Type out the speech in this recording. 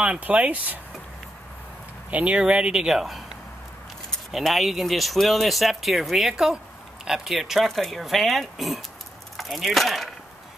In place, and you're ready to go. And now you can just wheel this up to your vehicle, up to your truck or your van, and you're done.